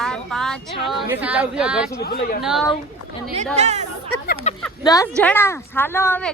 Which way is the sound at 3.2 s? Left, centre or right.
Right.